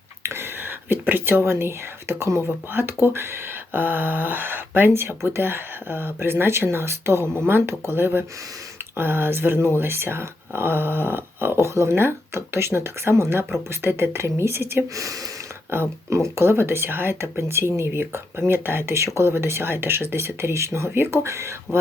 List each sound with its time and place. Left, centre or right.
0.2 s whispering: right
2.7 s speech: right
14.9 s speech: right
15.7 s speech: right